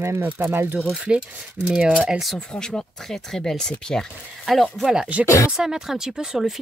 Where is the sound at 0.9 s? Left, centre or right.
Right.